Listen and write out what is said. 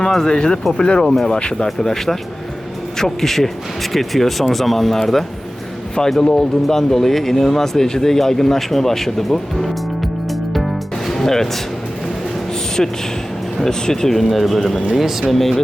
İnanılmaz derecede popüler olmaya başladı arkadaşlar. Çok kişi tüketiyor son zamanlarda. Faydalı olduğundan dolayı inanılmaz derecede yaygınlaşmaya başladı bu. Evet. Süt ve süt ürünleri bölümündeyiz ve meyve.